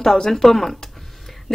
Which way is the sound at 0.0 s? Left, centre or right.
Centre.